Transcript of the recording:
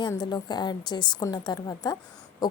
అందులోకి యాడ్ చేసుకున్న తర్వాత.